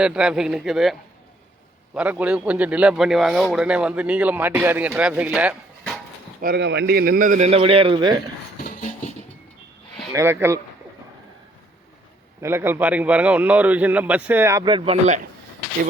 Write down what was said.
Traffic நிற்குது. வரக்கூடிய கொஞ்சம் டிலே பண்ணி வாங்க. உடனே வந்து நீங்களும் மாட்டிக்காதீங்க டிராஃபிக்கில். பாருங்கள், வண்டிக்கு நின்னது நின்னபடியாக இருக்குது. நிலக்கல் பாருங்க. இன்னொரு விஷயம்னா பஸ்ஸே ஆப்ரேட் பண்ணல. இப்போ.